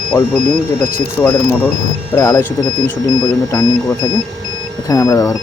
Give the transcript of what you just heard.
অল্প ডিম, যেটা 6 ওয়াটের মোটর, প্রায় 250 থেকে 300 ডিম পর্যন্ত টার্নিং করে থাকে, এখানে আমরা ব্যবহার।